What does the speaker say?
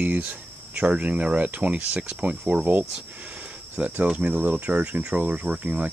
LEDs charging. They're at 26.4 volts. So that tells me the little charge controller is working like